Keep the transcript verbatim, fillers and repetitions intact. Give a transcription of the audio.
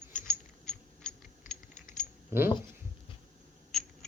Hmm?